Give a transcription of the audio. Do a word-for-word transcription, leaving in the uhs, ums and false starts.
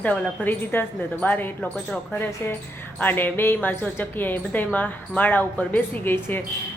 બધા ઓલા ભરી દીધા છે ને, તો બારે એટલો કચરો ખરે છે. અને બેયમાં જો ચકી અહીં બધાયમાં માળા ઉપર બેસી ગઈ છે.